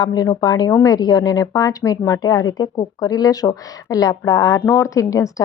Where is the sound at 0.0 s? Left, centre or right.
Centre.